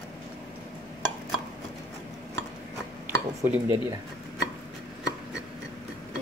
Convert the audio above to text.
Hopefully menjadilah.